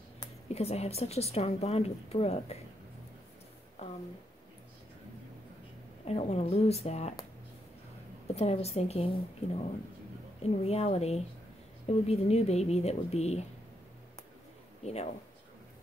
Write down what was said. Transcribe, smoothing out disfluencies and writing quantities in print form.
Because I have such a strong bond with Brooke. I don't want to lose that. But then I was thinking, you know, in reality, it would be the new baby that would be, you know,